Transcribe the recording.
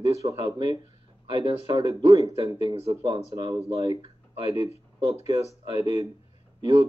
This will help me. I then started doing 10 things at once, and I was like, I did podcast, I did YouTube.